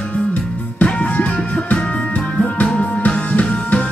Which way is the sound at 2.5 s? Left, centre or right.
Left.